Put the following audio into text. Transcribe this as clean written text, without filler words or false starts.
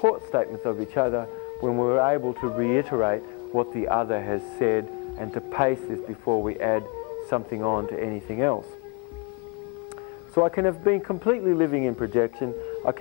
Statements of each other when we're able to reiterate what the other has said and to pace this before we add something on to anything else. So I can have been completely living in projection. I